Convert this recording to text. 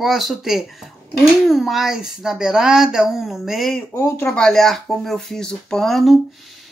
Posso ter um mais na beirada, um no meio, ou trabalhar como eu fiz o pano.